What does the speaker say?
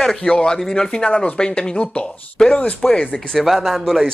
Sergio adivinó el final a los 20 minutos. Pero después de que se va dando la